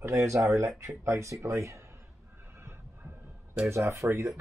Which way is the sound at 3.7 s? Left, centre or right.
Right.